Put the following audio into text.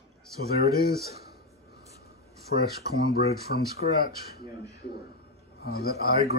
So there it is, fresh cornbread from scratch. Yeah, I'm sure. That I